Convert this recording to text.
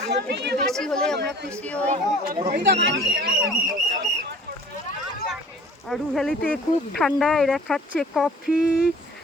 একটু বেশি হলে আমরা খুশি হই। আরু ভ্যালিতে খুব ঠান্ডা, এরা খাচ্ছে কফি।